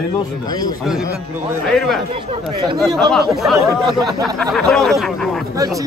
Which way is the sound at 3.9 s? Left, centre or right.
Centre.